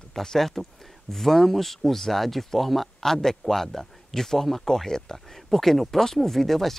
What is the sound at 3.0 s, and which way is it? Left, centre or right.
Speech, centre.